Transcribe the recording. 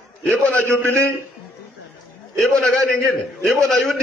Iko na Jubilee, iko na gani ingine, iko na UDA.